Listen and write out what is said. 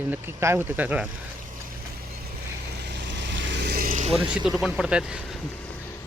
नक्की काय होते काय कळा. वरून शितोडं पण पडतायत.